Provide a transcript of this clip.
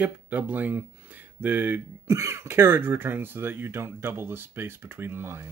Skip doubling the carriage returns so that you don't double the space between lines.